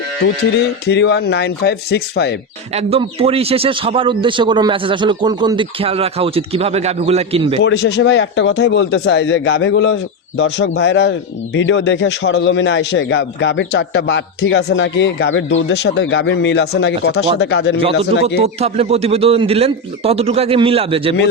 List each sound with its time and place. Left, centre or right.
0.6 s speech: left
2.7 s speech: right
7.6 s a man's voice: left
18.4 s speech: right